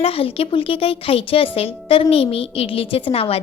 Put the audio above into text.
हलके फुलके काही खायचे असेल तर नेहमी इडलीचेच नाव.